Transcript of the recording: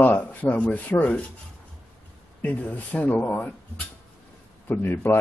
Right, so we're through into the centre line. Put a new blade.